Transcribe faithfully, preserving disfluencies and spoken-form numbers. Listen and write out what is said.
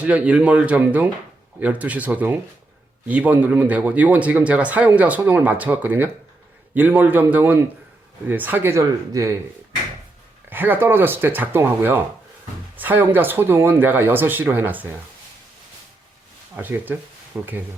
일몰 점등, 열두 시 소등, 이 번 누르면 되고, 이건 지금 제가 사용자 소등을 맞춰왔거든요. 일몰 점등은 이제 사계절 이제 해가 떨어졌을 때 작동하고요. 사용자 소등은 내가 여섯 시로 해놨어요. 아시겠죠? 그렇게 해서.